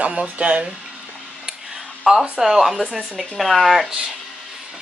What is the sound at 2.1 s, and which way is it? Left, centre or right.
Speech, centre.